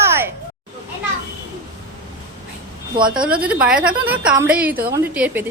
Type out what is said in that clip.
বলতাগুলো যদি বাইরে থাকতো তাহলে কামড়েই দিত, তখন তুই টের পেতিস।